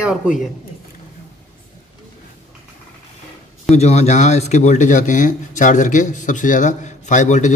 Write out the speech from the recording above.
और कोई है? जो जहाँ इसके वोल्टेज आते हैं चार्जर के सबसे ज़्यादा 5 वोल्टेज।